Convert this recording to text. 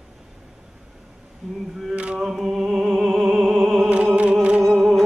De amor.